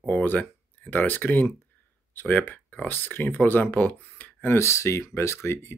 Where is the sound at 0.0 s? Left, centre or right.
Left.